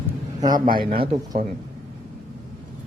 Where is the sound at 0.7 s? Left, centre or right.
Right.